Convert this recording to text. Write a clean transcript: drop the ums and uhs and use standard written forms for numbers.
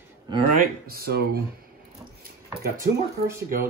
All right, so I've got two more cars to go.